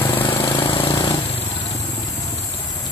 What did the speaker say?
(no speech)